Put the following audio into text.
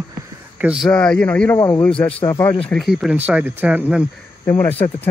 Because, you know, you don't want to lose that stuff. I'm just going to keep it inside the tent, and then when I set the tent